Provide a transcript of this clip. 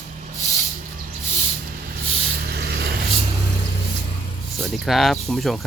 สวัสดีครับคุณผู้ชม